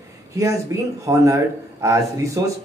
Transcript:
He has been honored as resource